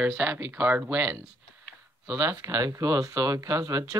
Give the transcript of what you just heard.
Happy card wins. So that's kind of cool. So it comes with two.